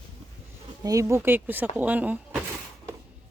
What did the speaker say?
Nahibog kay ko sa kuan oh.